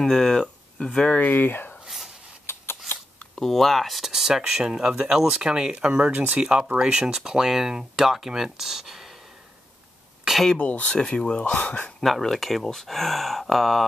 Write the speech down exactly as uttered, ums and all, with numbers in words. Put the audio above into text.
In the very last section of the Ellis County Emergency Operations Plan documents, cables, if you will, not really cables, uh,